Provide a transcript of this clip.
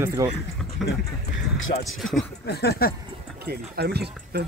Tego grzać. Kielich. Ale musisz, to